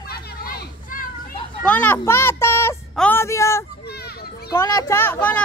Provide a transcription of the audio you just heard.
Con las patas. Obvio. Con la.